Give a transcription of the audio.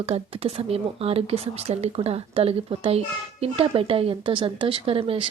ఒక అద్భుత సమయము. ఆరోగ్య సమస్యలన్నీ కూడా తొలగిపోతాయి. ఇంటా బయట ఎంతో సంతోషకరమైన.